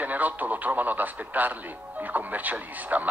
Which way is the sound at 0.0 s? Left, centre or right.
Right.